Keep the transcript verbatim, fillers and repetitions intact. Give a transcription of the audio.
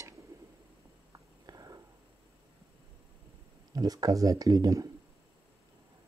Рассказать людям.